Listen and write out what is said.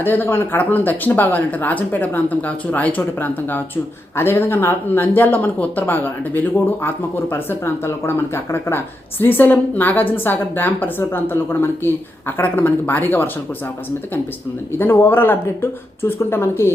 అదేవిధంగా మన కడపలో దక్షిణ భాగాలు అంటే రాజంపేట ప్రాంతం కావచ్చు, రాయచోటి ప్రాంతం కావచ్చు, అదేవిధంగా నంద్యాలలో మనకు ఉత్తర భాగాలు అంటే వెలుగోడు, ఆత్మకూరు పరిసర ప్రాంతాల్లో కూడా మనకి అక్కడక్కడ శ్రీశైలం, నాగార్జున సాగర్ డ్యామ్ పరిసర ప్రాంతాల్లో కూడా మనకి అక్కడక్కడ మనకి భారీగా వర్షాలు కురిసే అవకాశం అయితే కనిపిస్తుంది. ఇదండి ఓవరాల్ అప్డేట్. చూసుకుంటే మనకి.